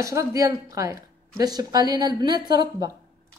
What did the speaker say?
10 ديال الدقائق باش تبقى لينا البنات رطبه.